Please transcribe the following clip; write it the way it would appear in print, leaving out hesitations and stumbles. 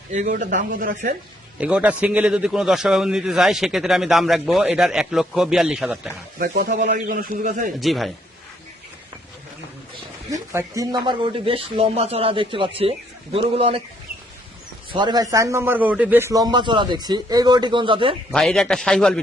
এই গরুটার দাম কত রাখছেন? এগোটা সিঙ্গেলে যদি কোনো দর্শক ভাই নিতে চায়, সেক্ষেত্রে আমি দাম রাখবো এটার 1,42,000 টাকা। ভাই, কথা বলার কি কোনো সুযোগ আছে? জি ভাই। ভাই, 3 নম্বর গরুটি বেশ লম্বা চড়া দেখতে পাচ্ছি। গরুগুলো অনেক, সরি ভাই, 4 নম্বর গরুটি বেশ লম্বা চড়া দেখছি। এই গরুটি কোন জাতের? ভাই, এটা একটা শাহিওয়াল।